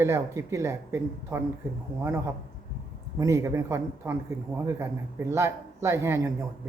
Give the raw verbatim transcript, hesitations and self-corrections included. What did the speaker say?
แล้วคลิปที่แรกเป็นท่อนขึ้นหัวเนาะครับ มื้อนี้ก็เป็นคอนท่อนขึ้นหัวคือกันนะเป็นไล่ไล่แห่หย่อนๆ